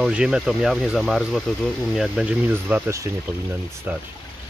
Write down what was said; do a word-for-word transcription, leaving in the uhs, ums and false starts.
Zimę to miał, nie zamarzło, to tu u mnie jak będzie minus dwa też się nie powinno nic stać.